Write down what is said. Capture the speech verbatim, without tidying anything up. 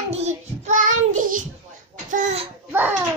Pandi, pandi, pa, pa.